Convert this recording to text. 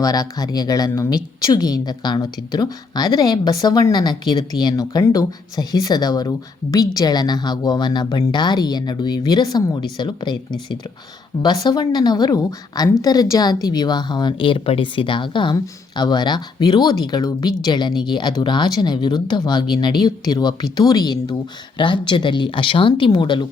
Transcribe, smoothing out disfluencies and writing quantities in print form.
ಕಾರ್ಯಗಳನ್ನು ಮೆಚ್ಚುಗೆಯಿಂದ ಕಾಣುತ್ತಿದ್ದರು. ಆದರೆ ಬಸವಣ್ಣನ ಕೀರ್ತಿಯನ್ನು ಕಂಡು ಸಹಿಸದವರು ಬಿಜ್ಜಳನ ಹಾಗೂ ಅವನ ಭಂಡಾರಿಯ ನಡುವೆ ವಿರಸ ಮೂಡಿಸಲು ಪ್ರಯತ್ನಿಸಿದರು. ಬಸವಣ್ಣನವರು ಅಂತರ್ಜಾತಿ ವಿವಾಹವನ್ನು ಏರ್ಪಡಿಸಿದಾಗ ಅವರ ವಿರೋಧಿಗಳು ಬಿಜ್ಜಳನಿಗೆ ಅದು ರಾಜನ ವಿರುದ್ಧವಾಗಿ ನಡೆಯುತ್ತಿರುವ ಪಿತೂರಿ ಎಂದು ರಾಜ್ಯದಲ್ಲಿ ಅಶಾಂತಿ ಮೂಡಲು.